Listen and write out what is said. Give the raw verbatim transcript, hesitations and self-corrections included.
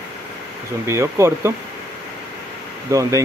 Es un video corto donde